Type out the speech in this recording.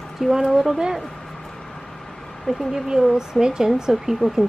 Do you want a little bit? I can give you a little smidgen so people can